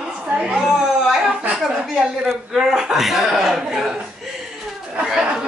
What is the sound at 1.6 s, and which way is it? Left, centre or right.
Speech, centre.